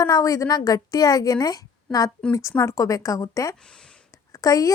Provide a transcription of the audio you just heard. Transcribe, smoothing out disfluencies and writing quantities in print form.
ನಾವು ಇದನ್ನು ಗಟ್ಟಿಯಾಗೇ ಮಿಕ್ಸ್ ಮಾಡ್ಕೋಬೇಕಾಗುತ್ತೆ. ಕೈ.